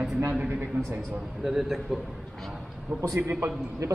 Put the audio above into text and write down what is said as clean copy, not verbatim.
Na-detect ng sensor. Na-detect po. So, posible pag, di ba?